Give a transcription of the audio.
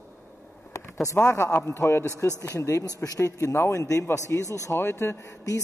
Das wahre Abenteuer des christlichen Lebens besteht genau in dem, was Jesus heute